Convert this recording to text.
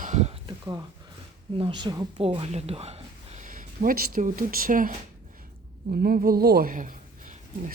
Така нашого погляду. Бачите, отут ще воно вологе.